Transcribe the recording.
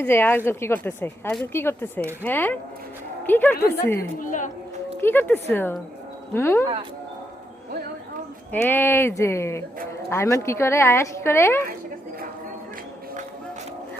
যে আরেকজন কি করতেছে, আরেকজন কি করতেছে, হ্যাঁ কি করতেছে, কি করতেছে? এই যে আইমান কি করে, আয়াস কি করে?